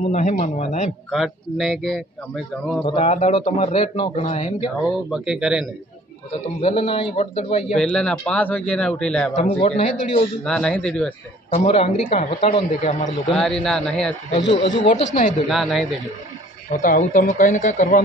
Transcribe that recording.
નહીં માનવાના એમ? કટ ને કે અમે ઘણું. તો આ દાડો તમારો રેટ નો ગણાય એમ કે? આવો બકે કરે ને. તો તમે વહેલા ના અહીં વોટ દડવા ગયા? વહેલા 5 વાગ્યાના ઉઠી લાયા. તમે વોટ નહીં દડ્યો હજુ? ના, નહીં દડ્યું હશે. તમારે આંગળી કાં બતાડો ને કે અમારા લોકો. અરે ના, નહીં હશે. હજુ વોટ જ નહીં દડ્યો? ના, નહીં દડ્યું. તો આવું તમે કઈ ને કઈ કરવાનું.